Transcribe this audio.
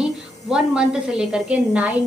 1 month से लेकर के 9